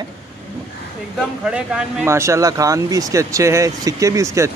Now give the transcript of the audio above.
एकदम खड़े कान में। माशाल्लाह, कान भी इसके अच्छे हैं, सिक्के भी इसके अच्छे।